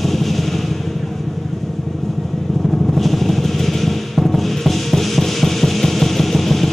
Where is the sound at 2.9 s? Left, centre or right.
Centre.